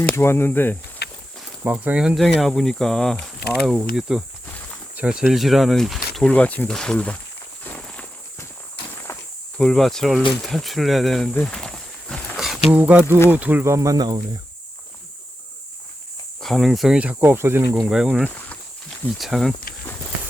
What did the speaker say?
좋았는데 막상 현장에 와보니까 아유, 이게 또 제가 제일 싫어하는 돌밭입니다. 돌밭. 돌밭을 얼른 탈출을 해야 되는데 가도 가도 돌밭만 나오네요. 가능성이 자꾸 없어지는 건가요, 오늘? 이 차는?